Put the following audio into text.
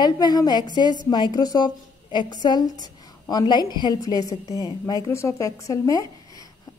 Help में हम Access, Microsoft Excel online help ले सकते हैं। माइक्रोसॉफ्ट एक्सेल में।